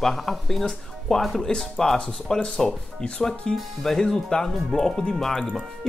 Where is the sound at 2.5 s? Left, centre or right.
Left.